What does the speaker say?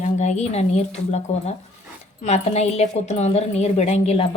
ಹಾಗಾಗಿ ನಾನು ನೀರು ತುಂಬ್ಲಕ್ಕೆ ಹೋದ. ಮತ್ತು ನಾ ಇಲ್ಲೇ ಕೂತನು ಅಂದ್ರೆ ನೀರು ಬಿಡಂಗಿಲ್ಲ.